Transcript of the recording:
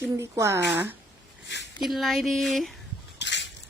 กินดีกว่า กินอะไรดี